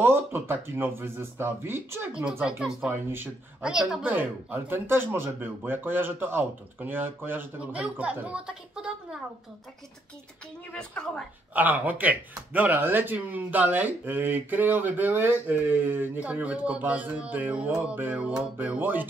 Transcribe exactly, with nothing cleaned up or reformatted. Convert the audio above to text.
O, to taki nowy zestawiczek, no całkiem fajnie się... Ale ten A nie, to był. był, ale ten też może był, bo ja kojarzę to auto, tylko nie kojarzę tego Był ta, helikoptera. było takie podobne auto, takie, takie, takie niebieskowe. A, okej. Dobra, lecimy dalej. Yy, kryjowy były, yy, nie kryjowy, To było, tylko bazy, było, było, było, było, było. I